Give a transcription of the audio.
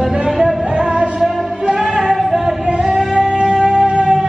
Then the passion flames again.